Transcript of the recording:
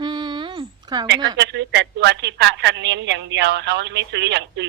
ค่ะ แต่ก็จะซื้อแต่ตัวที่พระท่านเน้นอย่างเดียวเขาไม่ซื้ออย่างอื่น